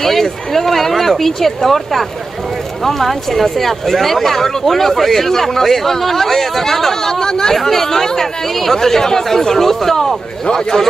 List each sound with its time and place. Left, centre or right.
0.0 s a man's voice: centre
10.4 s a man's voice: left